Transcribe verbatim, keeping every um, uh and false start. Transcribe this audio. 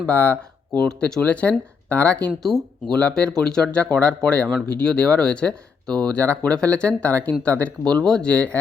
বা করতে চলেছেন, তারা কিন্তু গোলাপের পরিচর্যা করার পরে আমার ভিডিও দেওয়া রয়েছে, তো যারা করে ফেলেছেন তারা কিন্তু তাদেরকে বলবো যে।